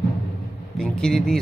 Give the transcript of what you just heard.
पिंकी दीदी।